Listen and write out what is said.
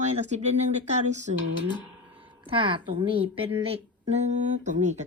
วย หลักสิบได้ 1 ได้ 9 ได้ 0 ถ้าตรงนี้เป็นเลข 1 ตรงนี้ก็